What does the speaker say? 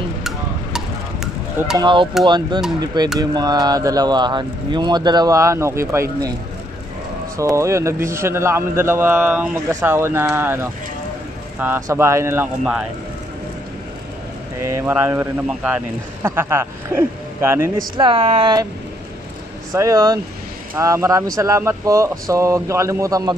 Mga upuan dun, hindi pwede yung mga dalawahan. Yung mga dalawahan, occupied na eh. So yun, nagdesisyon na lang kami dalawang mag-asawa na ano, sa bahay na lang kumain. Eh marami rin naman kanin. Kanin is life. So yun, maraming salamat po. So huwag niyo kalimutan mag